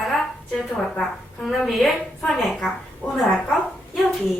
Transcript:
질투 맞다. 강남비율 성형외과. 오늘 할 거 여기.